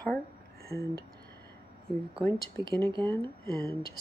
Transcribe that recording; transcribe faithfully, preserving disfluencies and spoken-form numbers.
Part, and you're going to begin again and just.